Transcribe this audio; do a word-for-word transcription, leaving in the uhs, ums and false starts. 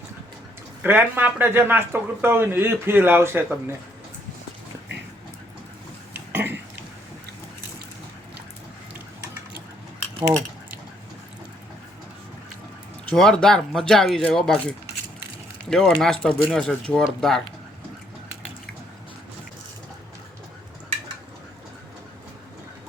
ટ્રેનમાં આપણે જે નાસ્તો કરતા હોય ને એ ફીલ આવશે તમને. હો, જોરદાર મજા આવી જાય હો. બાકી એવો નાસ્તો બન્યો છે જોરદાર.